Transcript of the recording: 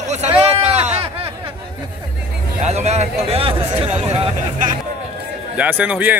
Un saludo para... Ya no me hagas. Ya se nos viene.